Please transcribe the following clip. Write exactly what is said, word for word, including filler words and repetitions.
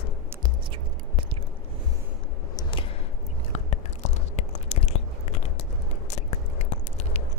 Maybe on the knuckles too.